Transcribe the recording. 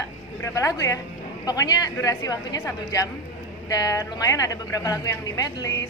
Berapa lagu ya? Pokoknya durasi waktunya 1 jam dan lumayan ada beberapa lagu yang di medley.